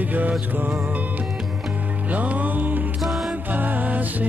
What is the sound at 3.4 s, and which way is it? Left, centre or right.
Music, right.